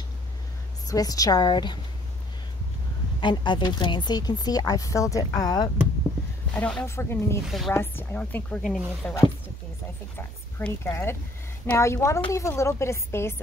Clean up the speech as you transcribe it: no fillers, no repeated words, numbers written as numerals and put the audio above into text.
Swiss chard, and other greens. So you can see I filled it up. I don't know if we're going to need the rest. I don't think we're going to need the rest of these. I think that's pretty good. Now you want to leave a little bit of space.